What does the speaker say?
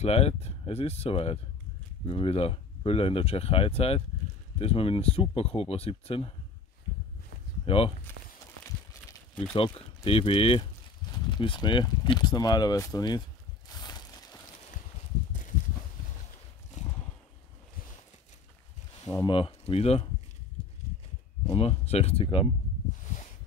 Leute, es ist soweit. Wir haben wieder Böller in der Tschechei-Zeit. Diesmal mit dem Super Cobra 17. Ja, wie gesagt, DBE, wissen wir, gibt es normalerweise da nicht. Haben wir wieder, haben wir 60 Gramm.